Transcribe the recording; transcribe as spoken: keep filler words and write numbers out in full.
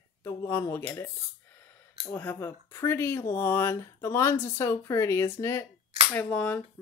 The lawn will get it. We'll have a pretty lawn. The lawns are so pretty, isn't it? My lawn.